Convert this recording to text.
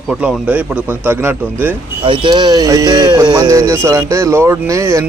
లో ఉండే, ఇప్పుడు కొంచెం తగ్గినట్టు ఉంది. అయితే కొంతమంది ఏం చేస్తారంటే లోడ్ని.